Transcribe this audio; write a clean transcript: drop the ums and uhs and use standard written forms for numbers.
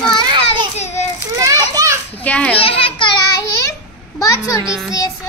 क्या है? ये है कढ़ाई, बहुत छोटी सी। इसमें।